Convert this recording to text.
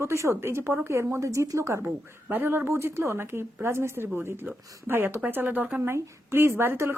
প্রতিশোধ, এই যে পরকীয়ার মধ্যে জিতলো কার বউ? বাড়িওয়ালার বউ জিতলো নাকি রাজমিস্ত্রির বউ জিতলো? ভাই এত পেঁচালের দরকার নাই, প্লিজ বাড়িতে।